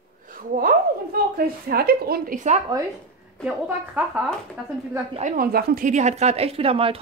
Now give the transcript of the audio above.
Wow, sind wir auch gleich fertig. Und ich sag euch, der Oberkracher, das sind wie gesagt die Einhornsachen. Teddy hat gerade echt wieder mal